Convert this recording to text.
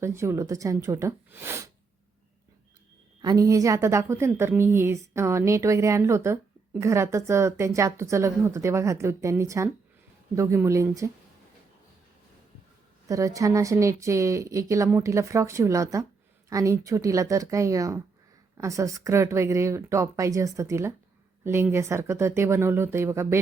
पण शिवलं होतं छान छोटं. आणि हे जे आता दाखवते ना, तर मी हे नेट वगैरे आणलं होतं घरातच. त्यांच्या आत्तूचं लग्न होतं तेव्हा घातले होते त्यांनी छान दोघी मुलींचे. तर छान असे नेटचे एकीला मोठीला फ्रॉक शिवला होता आणि छोटीला तर काही असं स्कर्ट वगैरे टॉप पाहिजे असतं तिला लेंग्यासारखं, तर ते बनवलं होतं. हे बघा.